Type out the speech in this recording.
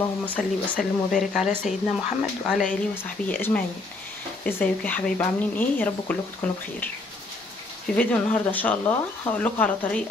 اللهم صل وسلم وبارك على سيدنا محمد وعلى اله وصحبه أجمعين. ازيكم يا حبايبي، عاملين إيه؟ يا رب كلكم تكونوا بخير. في فيديو النهارده ان شاء الله هقول لكم على طريقه.